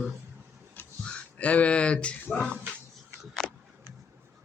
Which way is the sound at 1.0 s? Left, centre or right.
Left.